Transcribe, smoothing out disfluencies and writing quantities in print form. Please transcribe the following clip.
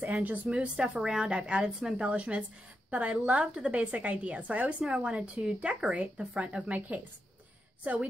And just move stuff around. I've added some embellishments, but I loved the basic idea. So I always knew I wanted to decorate the front of my case. So we